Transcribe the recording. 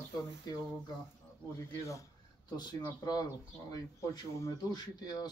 To niti urigirao, to si napravil, ali počelo me dušiti, ja.